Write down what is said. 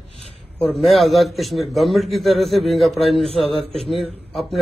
और मैं आज़ाद कश्मीर गवर्नमेंट की तरफ से, being prime minister Azad Kashmir, अपने।